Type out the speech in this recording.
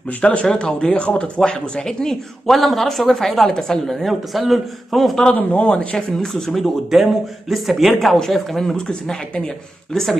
مش ده اللي شايطها ودي هي خبطت في واحد وساعدني، ولا ما تعرفش هو بيرفع ايده على التسلل؟ لأن لو التسلل فمفترض ان هو أنا شايف ان نيلسون سيميدو قدامه لسه بيرجع، وشايف كمان ان بوسكيتس الناحية الثانية لسه.